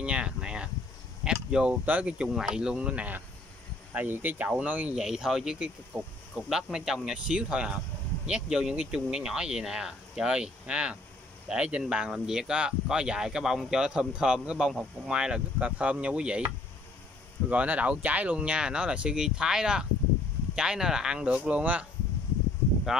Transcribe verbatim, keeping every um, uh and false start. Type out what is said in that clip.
Nha nè, ép vô tới cái chung này luôn đó nè. Tại vì cái chậu nó như vậy thôi chứ cái, cái cục cục đất nó trong nhỏ xíu thôi à, nhét vô những cái chung nhỏ nhỏ vậy nè, chơi ha. Để trên bàn làm việc á, có vài cái bông cho nó thơm thơm, cái bông hột mai là rất là thơm nha quý vị. Rồi nó đậu trái luôn nha, nó là sơ ghi thái đó, trái nó là ăn được luôn á. Rồi.